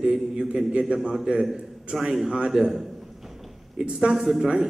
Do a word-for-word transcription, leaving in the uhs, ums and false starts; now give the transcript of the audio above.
Then you can get them out there trying harder. It starts with trying.